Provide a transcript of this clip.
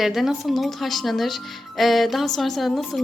Nasıl nohut haşlanır, daha sonrasında nasıl